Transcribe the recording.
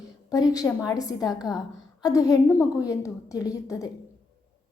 ಪರೀಕ್ಷೆ ಮಾಡಿಸಿದಾಗ ಅದು ಹೆಣ್ಣು ಮಗು ಎಂದು ತಿಳಿಯುತ್ತದೆ.